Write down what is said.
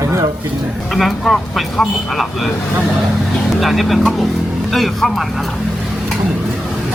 ที่เรากิน อันนั้นก็เป็นข้าวหมกอาหรับเลย ข้าวหมก แต่อันนี้เป็นข้าวหมก เอ้ยข้าวมันอาหรับ ข้าวหมก